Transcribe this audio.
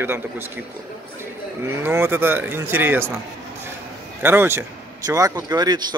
Дам такую скидку. Ну вот это интересно. Короче, чувак вот говорит, что